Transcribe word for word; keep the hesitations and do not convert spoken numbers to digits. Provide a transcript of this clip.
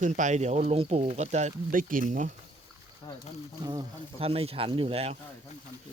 ขึ้นไปเดี๋ยวหลวงปู่ก็จะได้กินเนาะ ใช่ท่านท่าน เออ ท่าน ท่านไม่ฉันอยู่แล้ว ใช่ท่านทำ